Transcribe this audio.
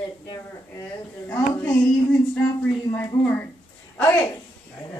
It never ends. Okay, you can stop reading my board. Okay.